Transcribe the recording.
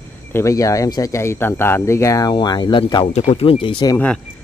Thì bây giờ em sẽ chạy tàn tàn đi ra ngoài lên cầu cho cô chú anh chị xem ha.